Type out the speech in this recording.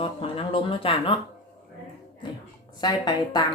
อสหอยนางรมเนาะจ้าเนาะ นี่ใส่ไปตาม